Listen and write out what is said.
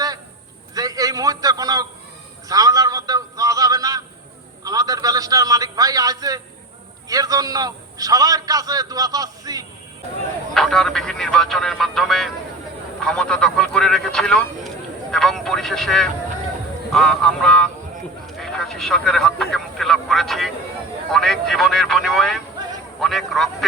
যে এই মুহূর্তে কোনো ঝামেলার মধ্যে যাওয়া যাবে না। আমাদের ব্যারিস্টার মানিক ভাই আছে, এর জন্য সবার কাছে দোয়া চাচ্ছি। ভোটারবিহীন নির্বাচনের মাধ্যমে ক্ষমতা দখল করে রেখেছিল এবং পরিশেষে আমরা এই ফ্যাসিস্ট সরকারের হাত থেকে মুক্তি লাভ করেছি অনেক জীবনের বিনিময়ে, অনেক রক্তের।